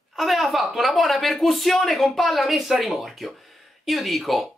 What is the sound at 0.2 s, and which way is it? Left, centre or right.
Speech, centre.